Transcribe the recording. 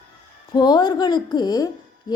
போர்களுக்கு.